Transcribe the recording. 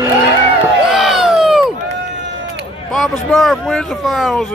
Woo! Papa Smurf wins the finals.